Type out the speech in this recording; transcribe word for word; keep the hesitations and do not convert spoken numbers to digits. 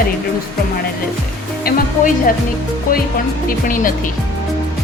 Rules પ્રમાણે રહેશે. એમાં કોઈ જાતની કોઈ પણ ટિપ્પણી નથી.